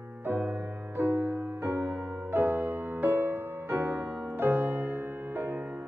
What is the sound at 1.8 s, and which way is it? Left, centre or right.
Music, right.